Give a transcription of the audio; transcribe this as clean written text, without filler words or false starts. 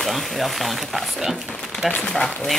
We also went to Costco. Got some broccoli.